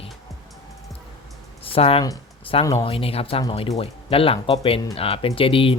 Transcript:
สร้างน้อยนะครับสร้างน้อยด้วย ด้านหลังก็เป็นเจดี